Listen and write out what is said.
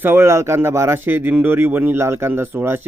सवळ लाल कांदा 1200, दिंडोरी वणी लाल कांदा 1600.